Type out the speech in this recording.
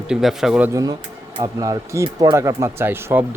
একটি ব্যবসা করার জন্য আপনার কি প্রোডাক্ট আপনার চাই সব।